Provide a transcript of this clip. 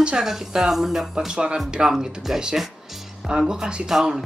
Cara kita mendapat suara drum gitu guys ya. Gue kasih tahu nih.